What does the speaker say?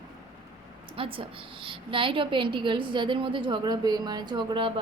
আচ্ছা, night of pentacles, যাদের মধ্যে ঝগড়া, মানে ঝগড়া।